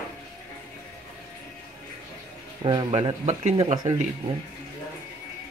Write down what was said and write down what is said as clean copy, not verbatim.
Na balat. Ba't kanya kasi liit niya?